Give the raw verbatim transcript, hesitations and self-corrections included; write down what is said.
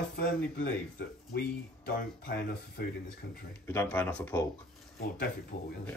I firmly believe that we don't pay enough for food in this country. We don't pay enough for pork. Well, definitely pork, yeah.